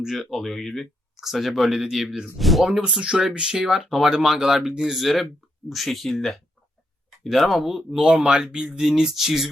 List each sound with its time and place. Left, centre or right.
0.0 s speech: centre
2.4 s speech: centre
2.6 s speech: centre
8.0 s speech: right; by 9.5 s centre